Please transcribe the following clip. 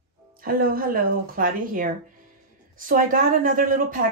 Hello, hello, Claudia here. So I got another little package.